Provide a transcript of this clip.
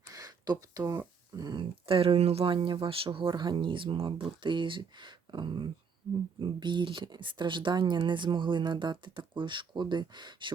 Тобто те руйнування вашого організму або той біль, страждання не змогли надати такої шкоди, щоб